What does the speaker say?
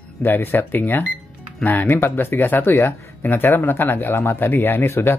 dari settingnya. Nah, ini 1431 ya, dengan cara menekan agak lama tadi ya, ini sudah.